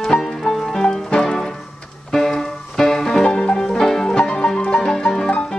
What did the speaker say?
(no speech)